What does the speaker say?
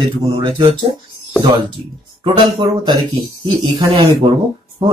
যেটুকু রয়েছে হচ্ছে 10 ডিগ্রি। টোটাল করবো তাহলে কি এখানে আমি করব।